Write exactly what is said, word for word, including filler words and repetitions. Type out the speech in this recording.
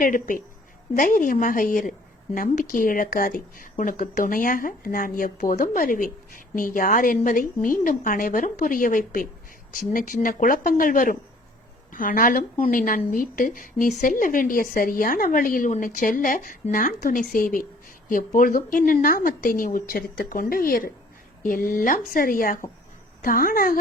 எடுப்பேன். தைரியமாக இரு, நம்பிக்கை இழக்காதே. உனக்கு துணையாக நான் எப்போதும் வருவேன். நீ யார் என்பதை மீண்டும் அனைவரும் புரிய வைப்பேன். சின்ன சின்ன குழப்பங்கள் வரும், ஆனாலும் உன்னை நான் மீட்டு நீ செல்ல வேண்டிய சரியான வழியில் உன்னை செல்ல நான் துணை செய்வேன். எப்பொழுதும் என் நாமத்தை நீ உச்சரித்துக் கொண்டு ஏறு, எல்லாம் சரியாகும் தானாக.